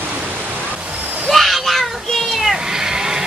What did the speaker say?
That alligator!